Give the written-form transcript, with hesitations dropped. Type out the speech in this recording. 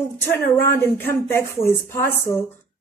Turn around and come back for his parcel.